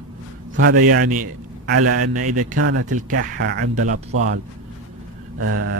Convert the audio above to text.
فهذا يعني على أن إذا كانت الكحة عند الأطفال.